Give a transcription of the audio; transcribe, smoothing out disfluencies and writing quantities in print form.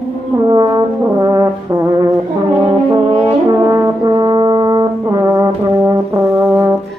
(no speech)